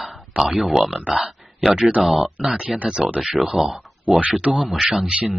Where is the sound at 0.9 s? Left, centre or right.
Right.